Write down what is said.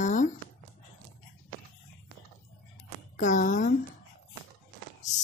काम।